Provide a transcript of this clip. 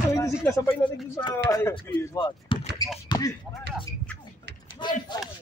Hindi sila sabay natin dun sa HBL. What?